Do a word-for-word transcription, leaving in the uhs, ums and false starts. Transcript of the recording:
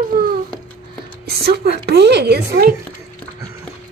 It's super big. It's like.